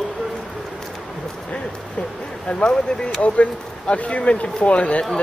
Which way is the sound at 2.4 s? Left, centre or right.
Left.